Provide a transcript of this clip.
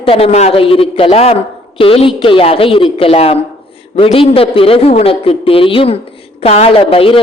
தனமாக இருக்கலாம், கேளிக்கையாக இருக்கலாம். விடிந்த பிறகு உனக்கு தெரியும் கால.